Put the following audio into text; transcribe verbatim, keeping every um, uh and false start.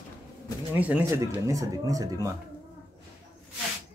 নিচে নিচে দিক, নিচের দিক, নিচের দিক মা।